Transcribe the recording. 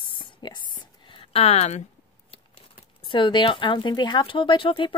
Yes. So they don't, I don't think they have 12 by 12 paper.